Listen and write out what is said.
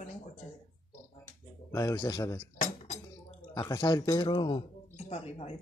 En coche. Vaya usted a saber. A casa del Pedro. Para arriba.